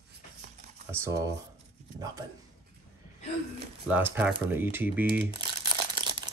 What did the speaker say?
I saw nothing. Last pack from the ETB.